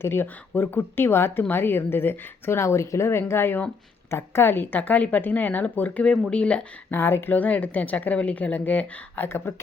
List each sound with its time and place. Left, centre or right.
0.0 s a woman's voice: left; by 6.7 s centre
6.9 s a woman's voice: left